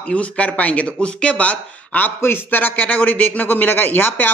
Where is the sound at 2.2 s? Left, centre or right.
Left.